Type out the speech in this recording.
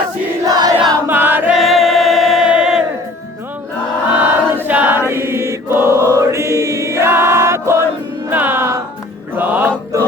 শিলায় আমারে, লাল শাড়ি পরিয়া কন্যা রক্ত।